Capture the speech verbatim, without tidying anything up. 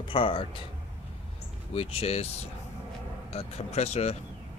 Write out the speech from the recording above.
Part, which is a compressor.